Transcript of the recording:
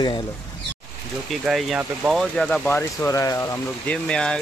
गए लोग। जो कि गाइस यहाँ पे बहुत ज़्यादा बारिश हो रहा है और हम लोग जिम में आए।